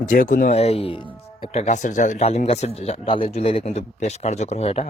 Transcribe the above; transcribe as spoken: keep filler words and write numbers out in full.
যে কোনো এই একটা গাছের ডালিম গাছের ডালে ঝুলাইলে কিন্তু বেশ কার্যকর হয় এটা।